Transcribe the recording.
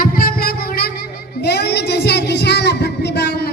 సర్పంలో కూడా దేవుణ్ణి చూసే విశాల భక్తి భావం.